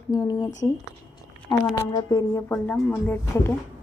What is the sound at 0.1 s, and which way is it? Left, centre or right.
A woman's voice, centre.